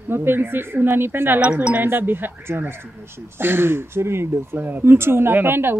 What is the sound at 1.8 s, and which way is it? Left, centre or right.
Speech, right.